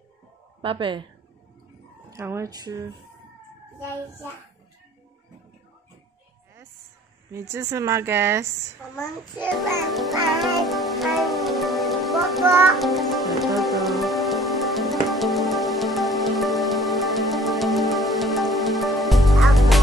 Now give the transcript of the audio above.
宝贝，赶快吃。等一下。你吃什么，guys？我们吃饭饭还多多。多多。